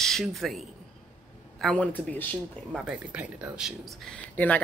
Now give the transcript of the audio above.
Shoe theme. I wanted to be a shoe theme. My baby painted those shoes. Then I